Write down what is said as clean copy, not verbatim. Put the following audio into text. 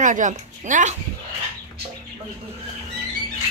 Not jump. No.